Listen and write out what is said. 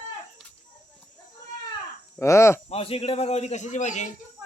हा. मावशी, इकडे बघा होती, कशाची भाजी आहे?